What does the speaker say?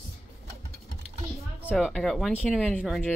So I got one can of mandarin oranges.